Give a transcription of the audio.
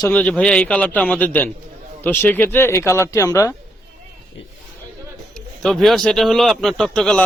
যে ভাইয়া এই কালারটা আমাদের দেন, তো সেক্ষেত্রে এই কালারটি আমরা। তো ভিউয়ার্স, এটা হলো আপনার টকটকা লাল।